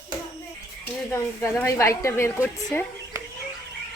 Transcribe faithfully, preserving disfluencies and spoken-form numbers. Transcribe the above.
দাদা ভাই বাইকটা বের করছে।